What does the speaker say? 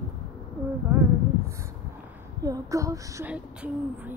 Reverse. You go straight to.